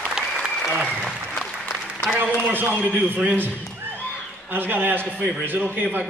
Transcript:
I got one more song to do, friends. I just got to ask a favor. Is it okay if I